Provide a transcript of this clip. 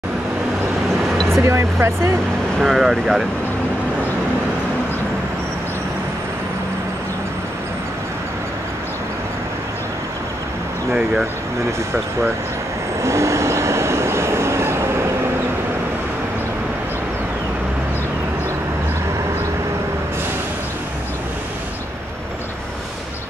So do you want me to press it? No, I already got it. There you go. And then if you press play.